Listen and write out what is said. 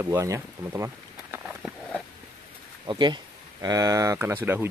Buahnya, teman-teman. Oke, karena sudah hujan.